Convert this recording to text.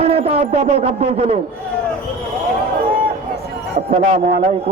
নেতা অধ্যাপক আব্দুল জলিল। আসসালামু আলাইকুম।